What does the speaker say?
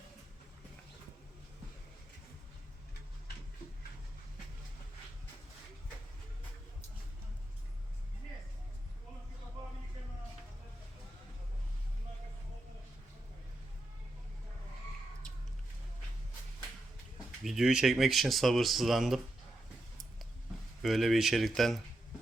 Videoyu çekmek için sabırsızlandım. Böyle bir içerikten.